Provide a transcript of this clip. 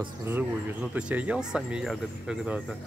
Вживую вижу. Ну, то есть я ел сами ягоды когда-то.